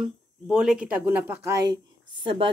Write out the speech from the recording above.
Boleh kita guna pakai sebagai